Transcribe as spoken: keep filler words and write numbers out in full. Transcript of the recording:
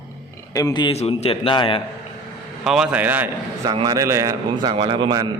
เอ็ม ที ศูนย์ เจ็ด ได้ฮะ เพราะว่าใส่ได้สั่งมาได้เลยฮะผมสั่งมาแล้วประมาณ